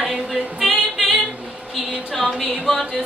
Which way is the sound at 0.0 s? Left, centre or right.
Centre.